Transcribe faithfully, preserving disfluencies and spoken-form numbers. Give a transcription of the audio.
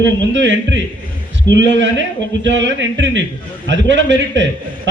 ముందు ఎంట్రీ స్కూల్లో కానీ ఒక ఉద్యోగంలో కానీ ఎంట్రీ నీకు, అది కూడా మెరిటే.